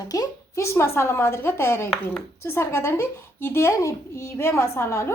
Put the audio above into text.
మనకి ఫిష్ మసాలా మాదిరిగా తయారైపోయింది. చూసారు కదండి, ఇవే మసాలాలు.